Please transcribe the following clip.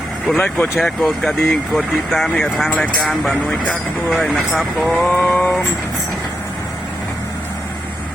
กดไลค์ กดแชร์ กดกระดิ่ง กดติดตามให้กับทางรายการบ่าวหน่วยกั๊กด้วยนะครับผม